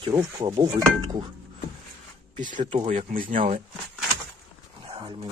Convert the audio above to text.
Монтировку або викрутку. Після того, як ми зняли.